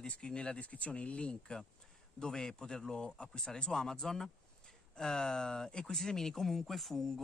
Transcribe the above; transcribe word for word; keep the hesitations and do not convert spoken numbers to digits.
Nella descrizione il link dove poterlo acquistare su Amazon. Eh, e questi semini comunque fungono.